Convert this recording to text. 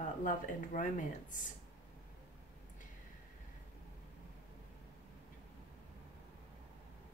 Love and romance.